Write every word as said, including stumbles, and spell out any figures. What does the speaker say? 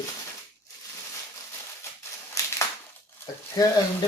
ഒക്കെ എന്റെ.